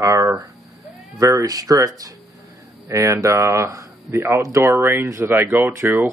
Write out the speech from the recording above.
are very strict, and the outdoor range that I go to,